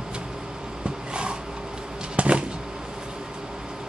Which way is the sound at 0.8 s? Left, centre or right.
Right.